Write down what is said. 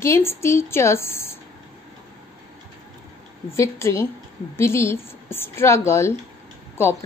Games teach us victory, belief, struggle, cooperation.